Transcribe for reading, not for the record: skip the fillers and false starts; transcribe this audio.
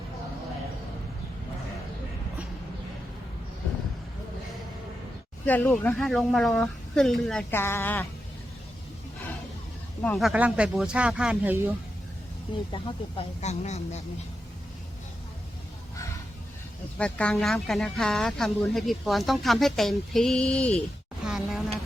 เพื่อนลูกนะคะ ลงมารอขึ้นเรือจ้า มองเขากำลังไปบูชาพานเธออยู่ นี่จะเข้าไปกลางน้ำแบบนี้ ไปกลางน้ำกันนะคะทำบุญให้พี่ปอนต้องทำให้เต็มที่ผ่านแล้วนะ